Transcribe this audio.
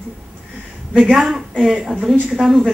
וגם הדברים שכתבנו.